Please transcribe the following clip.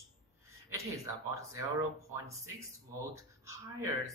It is about 0.6 volt higher.